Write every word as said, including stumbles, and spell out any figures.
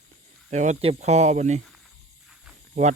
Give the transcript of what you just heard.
แต่ว่าเจ็บคอบัดนี้ หวัด